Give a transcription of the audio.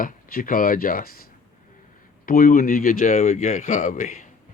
Çıkaracağız. Buyurun, iyi geceler ve GK Bey.